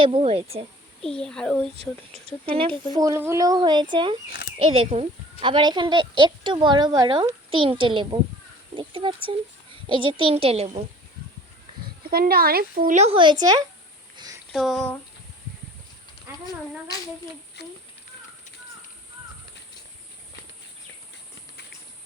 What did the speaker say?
লেবু হয়েছে। এই আর ওই ছোট ছোট এখানে ফুলগুলো হয়েছে। এই দেখুন, আবার এখানটা একটু বড় বড় তিনটে লেবু দেখতে পাচ্ছেন? এই যে তিনটে লেবু, এখানটা অনেক ফুলও হয়েছে। তো এখন অন্য গাছ দেখিয়ে দিচ্ছি।